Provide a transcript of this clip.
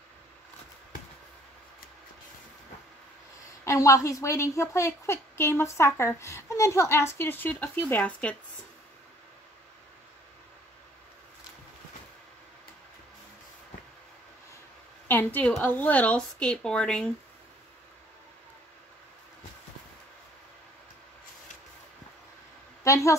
And while he's waiting, he'll play a quick game of soccer, and then he'll ask you to shoot a few baskets. And do a little skateboarding. Then he'll